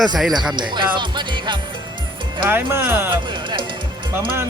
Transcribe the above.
ใสเหรอครับเนี่ย ครับ ขายมา ประมาณ